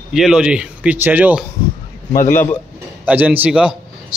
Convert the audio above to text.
ये लो जी पीछे जो मतलब एजेंसी का।